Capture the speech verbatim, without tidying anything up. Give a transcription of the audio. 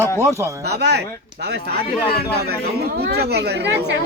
పోడు స్వామి. బాబాయ్ బాబాయ్ సార్ చెప్పారు బాబాయ్, గమ్మున కూర్చో బాబాయ్.